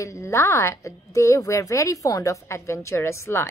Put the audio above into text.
They were very fond of adventurous life.